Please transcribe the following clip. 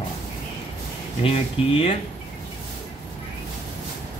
Vem aqui.